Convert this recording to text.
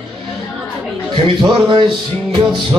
Che mi torna il singhiozzo.